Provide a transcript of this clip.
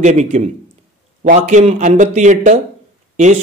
അനുഗമിക്കും. വാക്യം 58. യേശു.